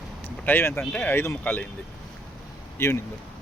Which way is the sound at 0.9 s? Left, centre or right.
Left.